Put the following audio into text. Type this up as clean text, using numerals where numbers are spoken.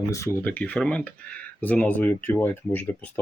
Внесу такий фермент за назвою Optivite, можете поставити.